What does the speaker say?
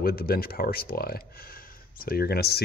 With the bench power supply. So you're gonna see.